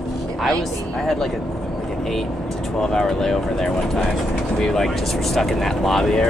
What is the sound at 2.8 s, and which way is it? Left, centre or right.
Speech, centre.